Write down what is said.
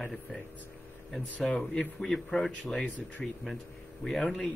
Effects. And so if we approach laser treatment, we only